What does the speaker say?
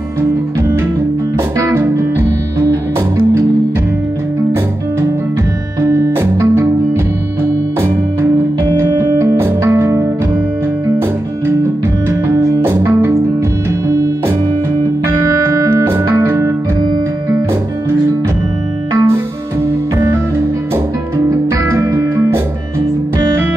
(no speech)